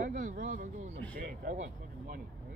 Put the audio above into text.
I'm going to rob. I'm going to the bank. I want fucking money. Right?